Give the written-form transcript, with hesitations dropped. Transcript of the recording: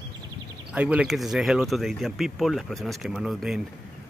I would like to say hello to the Indian people, las personas que más nos ven.